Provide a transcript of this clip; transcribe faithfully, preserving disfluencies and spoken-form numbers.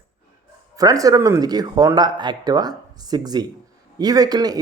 Friends, ఈరోజు మీ ముందుకి Honda Activa six G ఈ వెహికల్ని.